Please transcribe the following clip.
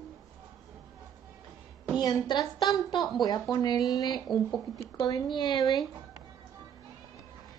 Mientras tanto, voy a ponerle un poquitico de nieve.